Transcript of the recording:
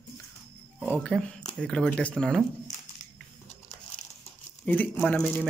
Okay, ఇది ఇక్కడ పెట్టేస్తున్నాను. ఇది మన మినీ.